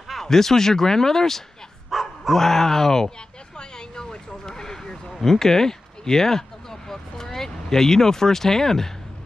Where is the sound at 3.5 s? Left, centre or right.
Left.